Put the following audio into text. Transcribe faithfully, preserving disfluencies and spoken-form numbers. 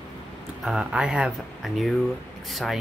Uh, I have a new exciting